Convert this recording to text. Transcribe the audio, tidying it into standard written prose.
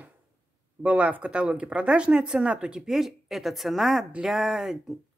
Была в каталоге продажная цена, то теперь эта цена для